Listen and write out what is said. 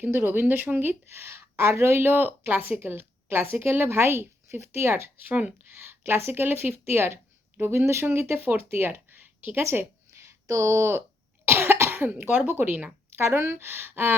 কিন্তু রবীন্দ্রসঙ্গীত আর রইল ক্লাসিক্যাল। ক্লাসিক্যালে ভাই ফিফথ ইয়ার, শোন, ক্লাসিক্যালে ফিফথ ইয়ার, রবীন্দ্রসঙ্গীতে ফোর্থ ইয়ার, ঠিক আছে? তো গর্ব করি না, কারণ।